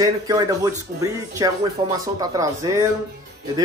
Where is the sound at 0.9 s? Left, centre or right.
Right.